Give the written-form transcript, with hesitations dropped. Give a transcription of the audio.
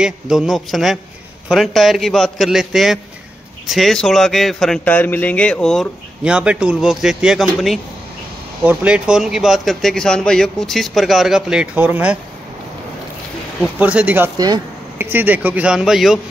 दोनों ऑप्शन है। Front tyre की बात कर लेते हैं, 6/16 के फ्रंट टायर मिलेंगे और यहाँ पे टूल बॉक्स देती है कंपनी। और प्लेटफॉर्म की बात करते हैं किसान भाइयों, कुछ इस प्रकार का प्लेटफॉर्म है, ऊपर से दिखाते हैं। एक चीज़ देखो किसान भाइयों,